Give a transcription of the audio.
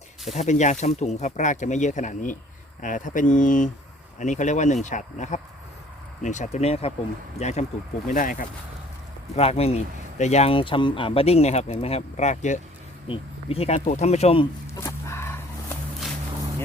แต่ถ้าเป็นยางชำถุงครับรากจะไม่เยอะขนาดนี้ถ้าเป็น อันนี้เขาเรียกว่าหนึ่งฉัตรนะครับ หนึ่งฉัตรตัวนี้ครับผมยางชำถุงปลูกไม่ได้ครับ รากไม่มี แต่ยางชำ budding นะครับเห็นไหมครับรากเยอะนี่วิธีการปลูกท่านผู้ชม